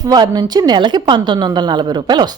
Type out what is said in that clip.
వారి నుంచి నెలకి 1940 రూపాయలు వస్తుంది.